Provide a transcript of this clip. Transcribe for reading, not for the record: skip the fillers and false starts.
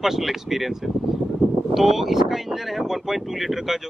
Personal experience है। तो इसका इंजन है 1.2 लीटर का, जो।